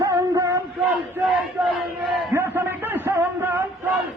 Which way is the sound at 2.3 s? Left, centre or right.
Right.